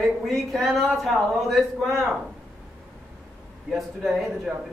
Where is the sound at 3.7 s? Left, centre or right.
Centre.